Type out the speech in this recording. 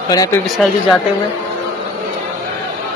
और यहाँ पे विशाल जी जाते हुए।